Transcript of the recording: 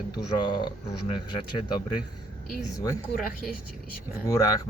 Dużo różnych rzeczy dobrych i złych. W górach jeździliśmy. W górach.